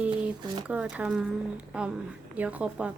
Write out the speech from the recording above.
ผมก็ทำเดี๋ยวขอปรับ